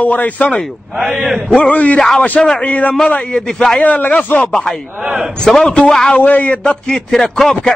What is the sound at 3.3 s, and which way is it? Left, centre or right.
Speech, centre.